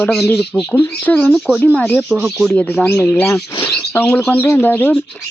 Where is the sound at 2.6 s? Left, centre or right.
Left.